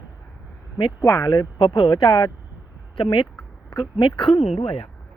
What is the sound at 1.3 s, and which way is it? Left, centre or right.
Speech, left.